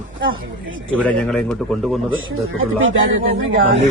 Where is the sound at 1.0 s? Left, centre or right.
Centre.